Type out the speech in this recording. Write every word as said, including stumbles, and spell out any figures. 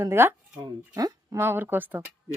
ఉందిగా. అవును. ఆ? మా ఊరికి వస్తావు.